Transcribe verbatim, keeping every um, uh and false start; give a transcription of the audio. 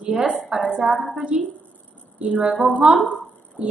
S para ese R N G y luego home.